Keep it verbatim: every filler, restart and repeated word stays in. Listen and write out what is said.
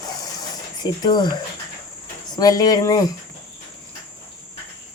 സിത്തു, smell വരുന്നു.